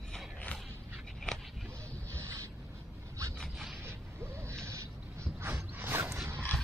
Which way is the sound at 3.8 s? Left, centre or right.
Right.